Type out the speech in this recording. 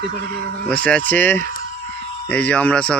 বসে আছে। এই যে আমরা সব।